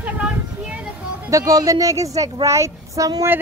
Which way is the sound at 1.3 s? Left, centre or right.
Right.